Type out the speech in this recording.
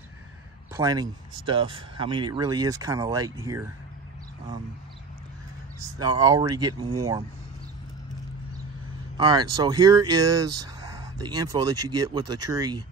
planting stuff. I mean, it really is kind of late here. It's already getting warm. All right, so here is the info that you get with the tree.